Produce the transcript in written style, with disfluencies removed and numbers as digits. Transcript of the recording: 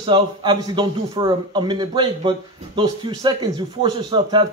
Yourself, obviously don't do for a minute break, but those few seconds you force yourself to have.